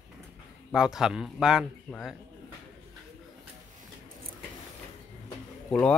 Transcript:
Bao thẩm ban đấy. Của nó.